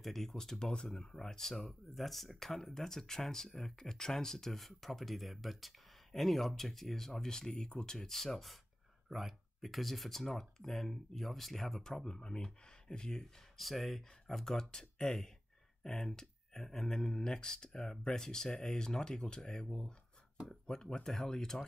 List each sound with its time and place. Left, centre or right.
0.0 s speech: centre
13.2 s speech: centre